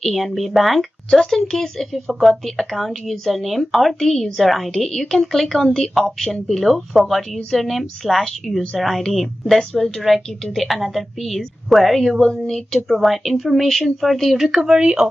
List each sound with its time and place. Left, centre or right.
0.0 s speech: centre
14.6 s speech: right